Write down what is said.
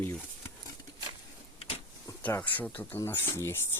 Так, що тут у нас есть?